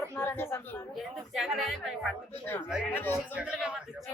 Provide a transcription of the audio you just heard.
అనేసి అంటున్నారు. ఎందుకు జగనే భయపడుతుంది? జగన్.